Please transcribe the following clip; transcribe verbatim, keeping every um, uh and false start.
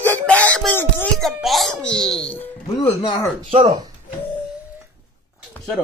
Baby, he's a baby. But you is not hurt. Shut up. Shut up.